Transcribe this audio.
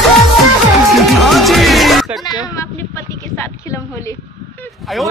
ना, हम अपने पति के साथ खेलम होली।